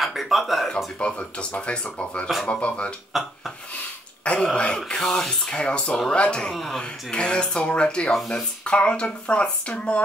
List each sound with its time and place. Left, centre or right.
0.0 s speech: centre
0.9 s speech: left
3.1 s speech: centre
4.4 s speech: centre
5.6 s speech: left
6.5 s speech: centre
6.8 s speech: centre